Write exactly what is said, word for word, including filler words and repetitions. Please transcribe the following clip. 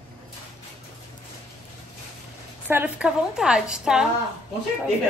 A senhora fica à vontade, tá? Ah, com certeza.